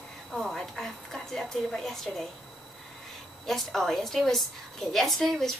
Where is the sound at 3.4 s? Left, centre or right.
Centre.